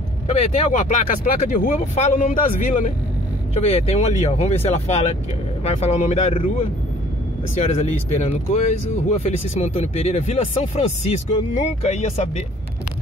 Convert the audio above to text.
Deixa eu ver, tem alguma placa? As placas de rua falam o nome das vilas, né? Deixa eu ver, tem um ali, ó. Vamos ver se ela fala, vai falar o nome da rua. As senhoras ali esperando coisa. Rua Felicíssimo Antônio Pereira, Vila São Francisco. Eu nunca ia saber.